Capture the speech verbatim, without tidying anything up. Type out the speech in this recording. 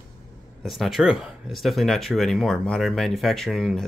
That's not true. It's definitely not true anymore. Modern manufacturing